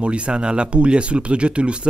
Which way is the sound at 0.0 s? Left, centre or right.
Right.